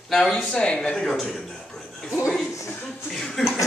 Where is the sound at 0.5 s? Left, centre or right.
Centre.